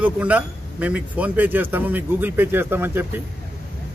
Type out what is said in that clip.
ఇవ్వకుండా మేము మీకు ఫోన్పే చేస్తాము, మీకు గూగుల్ పే చేస్తామని చెప్పి.